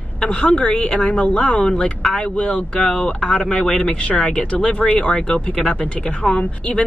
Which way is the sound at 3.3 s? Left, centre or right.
Left.